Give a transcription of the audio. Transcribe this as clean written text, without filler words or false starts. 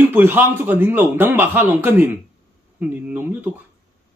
Thingpui hang chu ka ning lo, nangmah khan lawm ka nin. Ninawm lutuk.